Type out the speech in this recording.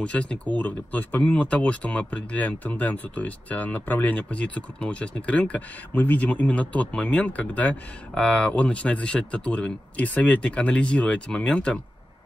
Участника уровня. То есть помимо того, что мы определяем тенденцию, то есть направление позиции крупного участника рынка, мы видим именно тот момент, когда он начинает защищать этот уровень. И советник, анализируя эти моменты,